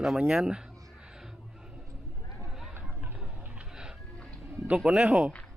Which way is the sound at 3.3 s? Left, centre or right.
Right.